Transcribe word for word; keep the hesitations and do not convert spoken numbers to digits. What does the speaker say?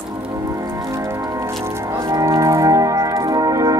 (no speech)